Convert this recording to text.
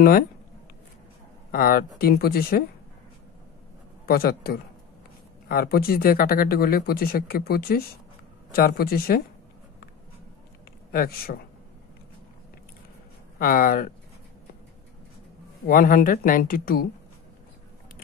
9 আর 3 25-এ 75, আর 25 দিয়ে কাটাকাটি করলে 25 একে 25, 4 25-এ 100, আর 192।